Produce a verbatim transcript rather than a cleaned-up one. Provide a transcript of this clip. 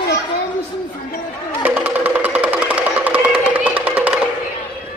Yapar mısın?